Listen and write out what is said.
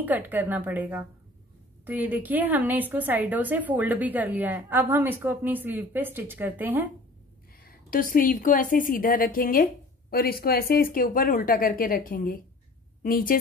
Cut करना पड़ेगा। तो ये देखिए हमने इसको साइडों से फोल्ड भी कर लिया है। अब हम इसको अपनी स्लीव पे स्टिच करते हैं। तो स्लीव को ऐसे सीधा रखेंगे और इसको ऐसे इसके ऊपर उल्टा करके रखेंगे। नीचे।